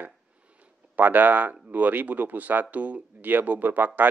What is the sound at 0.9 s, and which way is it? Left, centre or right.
Speech, right.